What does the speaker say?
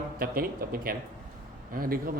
จับตรงนี้จับตรงแขน ดึงเข้ามา